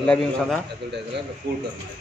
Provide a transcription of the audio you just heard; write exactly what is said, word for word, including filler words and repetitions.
ලැබීම සඳහා ඇතුළට ඇදලා කූල් කරනවා.